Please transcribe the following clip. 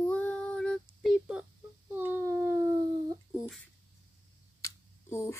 World of people. Oof. Oof.